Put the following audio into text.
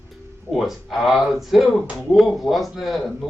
Ось, а це було, власне, ну,